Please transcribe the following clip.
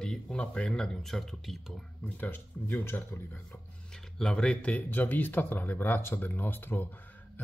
Di una penna di un certo tipo, di un certo livello. L'avrete già vista tra le braccia del nostro